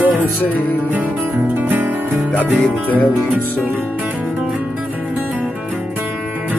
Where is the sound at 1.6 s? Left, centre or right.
Right.